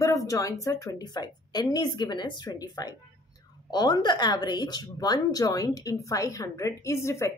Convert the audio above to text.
Number of joints are 25. N is given as 25. On the average, one joint in 500 is defective.